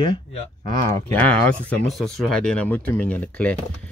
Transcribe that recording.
Yeah. Ah, okay. Ah, ɔsɛ sɛ mosɔ soro ha deɛ na motumi nya no clear.